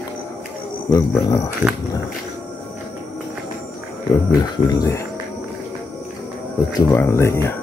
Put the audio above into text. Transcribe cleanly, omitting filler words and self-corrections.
Rabbana ighfirli, Rabbi ighfirli wa tub alayya.